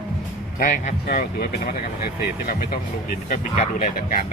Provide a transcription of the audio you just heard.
ใช่ครับก็ถือว่าเป็นนวัตกรรมทางเกษตรที่เราไม่ต้องลงดินก็มีการดูแลจัดการ